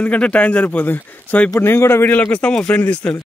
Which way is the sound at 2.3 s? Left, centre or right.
Left.